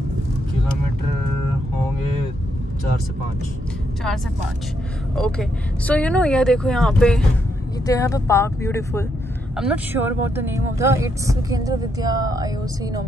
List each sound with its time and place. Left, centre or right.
5.1 s speech: centre
9.6 s speech: centre